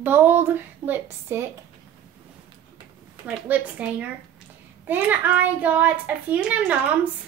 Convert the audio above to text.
Bold lipstick, like lip stainer. Then I got a few NumNoms.